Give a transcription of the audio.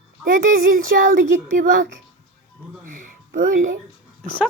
Dede zil çaldı, git bir bak. Böyle. Sak.